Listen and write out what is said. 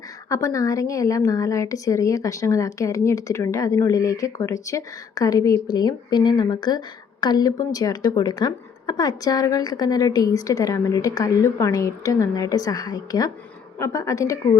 അപ്പോൾ നാരങ്ങയെല്ലാം നാലായിട്ട് ചെറിയ കഷ്ണങ്ങളാക്കി അരിഞ്ഞെടുത്തിട്ടുണ്ട്. അതിനുള്ളിലേക്ക് കുറച്ച് കറിവേപ്പിലയും പിന്നെ നമുക്ക് കല്ലുപ്പും ചേർത്ത് കൊടുക്കാം. അപ്പോൾ അച്ചാറുകൾക്കൊക്കെ നല്ല ടേസ്റ്റ് തരാൻ വേണ്ടിയിട്ട് കല്ലുപ്പാണ് ഏറ്റവും നന്നായിട്ട് സഹായിക്കുക. അപ്പോൾ അതിന്റെ കൂടെ.